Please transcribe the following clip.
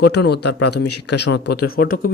গঠন ও তার প্রাথমিক শিক্ষা সনদপত্রের ফটোকপি।